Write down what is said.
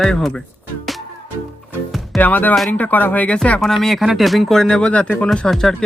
হবে। আমাদের ওয়ারিংটা করা হয়ে গেছে। এখন আমি এখানে টেপিং করে নেব যাতে কোনো শর্ট সার্কিট।